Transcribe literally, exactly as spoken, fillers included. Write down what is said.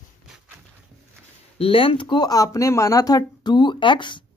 Length को आपने माना था टू एक्स।